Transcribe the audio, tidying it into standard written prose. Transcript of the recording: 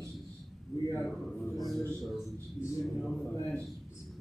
We are servants, give Him the thanks.